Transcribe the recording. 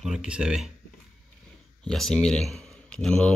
Por aquí se ve. Y así miren, ya no.